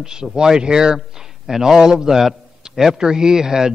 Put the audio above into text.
The white hair and all of that, after he had